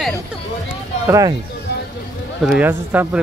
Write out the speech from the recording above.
Trajes. Pero ya se están preparando.